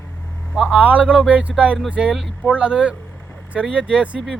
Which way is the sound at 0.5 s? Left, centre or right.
Centre.